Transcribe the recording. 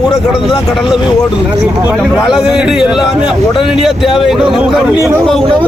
ஊரை கடந்து தான் கடல்ல போய் ஓடுது. வளவீடு எல்லாமே உடனடியாக தேவை. தண்ணி, உணவு.